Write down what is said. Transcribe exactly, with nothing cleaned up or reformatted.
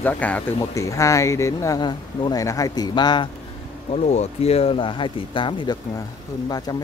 Giá cả từ một tỷ hai đến lô này là hai tỷ ba, có lô ở kia là hai tỷ tám thì được hơn ba trăm.